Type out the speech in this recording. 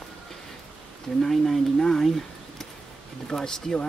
They're $9.99. And the Bastille.